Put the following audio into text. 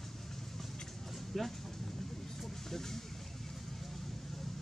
Yeah.